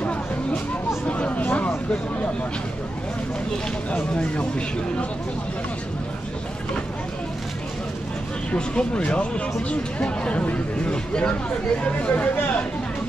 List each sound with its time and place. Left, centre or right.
1.0 s a sound: left
3.9 s speech: left
8.5 s speech: left